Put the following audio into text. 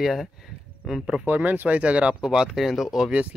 दिया है। Performance wise अगर आपको बात करें तो ऑब्वियसली।